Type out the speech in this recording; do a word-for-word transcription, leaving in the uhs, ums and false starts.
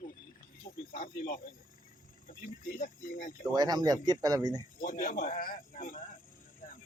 ทุบอีกสามสี่รอบเลยเนี่ย แต่พี่ตีจักตีไง สวยทำเรียบกิ๊บไปแล้วพี่นี่ วนเดียวบอก น้ำมา